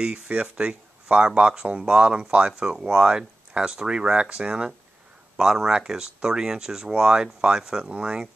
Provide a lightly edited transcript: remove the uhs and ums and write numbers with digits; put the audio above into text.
B50 firebox on bottom, 5 foot wide, has 3 racks in it. Bottom rack is 30 inches wide, 5 foot in length.